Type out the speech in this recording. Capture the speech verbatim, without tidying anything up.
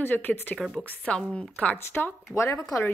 Use your kids' sticker books, some cardstock, whatever color.